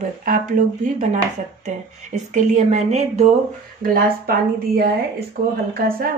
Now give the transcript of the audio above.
आप लोग भी बना सकते हैं। इसके लिए मैंने 2 गिलास पानी दिया है, इसको हल्का सा।